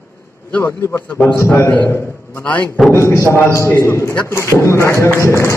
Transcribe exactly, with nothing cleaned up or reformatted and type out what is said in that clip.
जब अगली वर्ष मंच पर मनाएंगे बुजुर्ग समाज के बुजुर्ग अध्यक्ष।